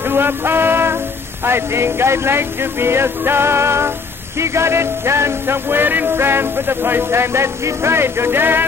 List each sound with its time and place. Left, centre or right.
0.0 s music: right